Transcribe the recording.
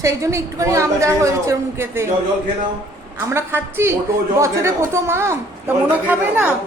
সেই জন্য একটুখানি আম দেওয়া হয়েছে মুখেতে। জল খেয়ে নাও। আমরা খাচ্ছি বছরে প্রথম আম, তা মনে খাবে না।